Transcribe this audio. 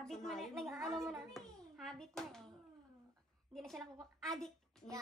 Habit mo na, nag-ano mo na. Habit na eh. Hindi na siya nakukuha. Addict.